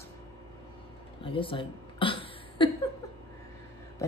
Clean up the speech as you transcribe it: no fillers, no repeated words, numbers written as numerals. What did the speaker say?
Like, it's like, but